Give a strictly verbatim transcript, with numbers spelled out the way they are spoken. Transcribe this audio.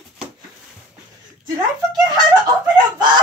Did I forget how to open a box?